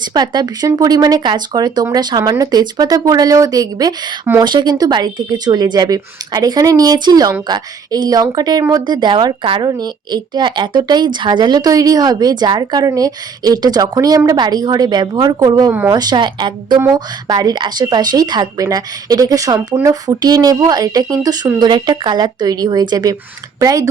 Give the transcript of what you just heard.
তেজপাতা ভীষণ পরিমাণে কাজ করে, তোমরা সামান্য তেজপাতা পোড়ালেও দেখবে মশা কিন্তু বাড়ি থেকে চলে যাবে। আর এখানে নিয়েছি লঙ্কা। এই লঙ্কাটার মধ্যে দেওয়ার কারণে এটা এতটাই ঝাঁঝালো তৈরি হবে, যার কারণে এটা যখনই আমরা বাড়ি ঘরে ব্যবহার করব মশা একদমও বাড়ির আশেপাশেই থাকবে না। এটাকে সম্পূর্ণ ফুটিয়ে নেব আর এটা কিন্তু সুন্দর একটা কালার তৈরি হয়ে যাবে। প্রায়।